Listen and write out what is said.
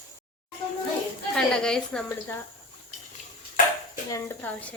കണ്ട ഗൈസ്, നമ്മളിതാ രണ്ട് പ്രാവശ്യം.